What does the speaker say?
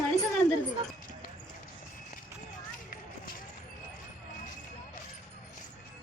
மனுஷன் வளர்ந்துருது.